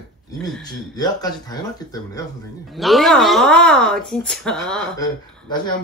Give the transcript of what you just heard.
이미 예약까지 다 해놨기 때문에요, 선생님. 뭐야, 진짜. 네, 나중에.